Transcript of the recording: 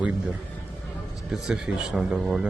Вибір. Специфічно доволі.